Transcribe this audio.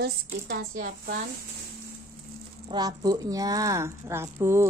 Terus kita siapkan rabuknya, rabuk.